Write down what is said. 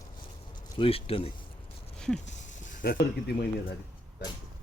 चविष्ट नाही. किती महिने झाले?